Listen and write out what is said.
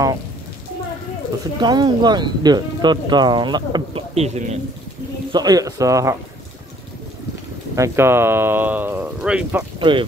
我是刚刚的到了110年12月12号，那个瑞芳。